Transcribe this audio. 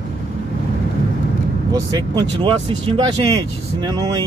Você que continua assistindo a gente, se não